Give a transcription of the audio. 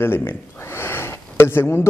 Elemento. El segundo